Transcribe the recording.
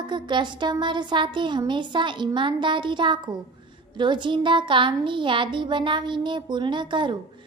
Customer સાથે હંમેશા ઈમાનદારી રાખો. રોજિંદા કામની યાદી બનાવીને પૂર્ણ કરો.